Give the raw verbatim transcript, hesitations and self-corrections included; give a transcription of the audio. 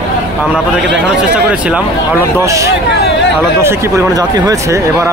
আমরা আপনাদেরকে দেখানোর চেষ্টা করেছিলাম আওলাদ দশ, আওলাদ দশে কী পরিমাণে যাত্রী হয়েছে। এবার।